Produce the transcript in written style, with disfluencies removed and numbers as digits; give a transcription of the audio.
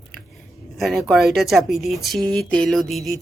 এখানে কড়াইটা চাপিয়ে দিয়েছি, তেলও দিয়ে দিচ্ছি।